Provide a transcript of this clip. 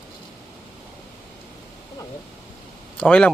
Okay lang.